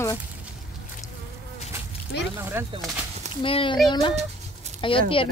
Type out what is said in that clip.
Mira. Miren la Norma. Cayó tierno.